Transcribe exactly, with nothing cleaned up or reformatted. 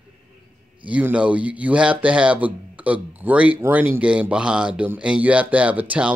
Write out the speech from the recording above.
You know, you, you have to have a, a great running game behind them, and you have to have a talented